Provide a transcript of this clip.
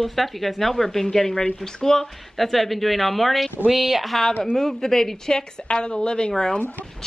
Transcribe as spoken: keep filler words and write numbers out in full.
Stuff. You guys know we've been getting ready for school. That's what I've been doing all morning. We have moved the baby chicks out of the living room.